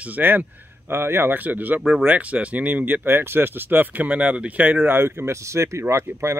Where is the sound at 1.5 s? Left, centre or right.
Right.